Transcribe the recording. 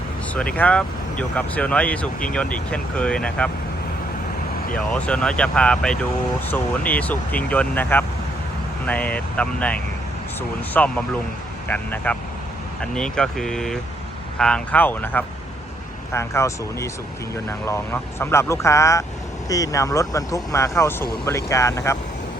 สวัสดีครับ อยู่กับเซลน้อยอีซูซุคิงยนต์อีกเช่นเคยนะครับ เดี๋ยวเซลน้อยจะพาไปดูศูนย์อีซูซุคิงยนต์นะครับ ในตำแหน่งศูนย์ซ่อมบำรุงกันนะครับ อันนี้ก็คือทางเข้านะครับ ทางเข้าศูนย์อีซูซุคิงยนต์นางรองเนาะสำหรับลูกค้าที่นำรถบรรทุกมาเข้าศูนย์บริการนะครับ